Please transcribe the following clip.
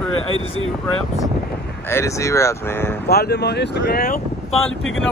A to Z Wraps. A to Z Wraps, man. Follow them on Instagram. Finally picking up.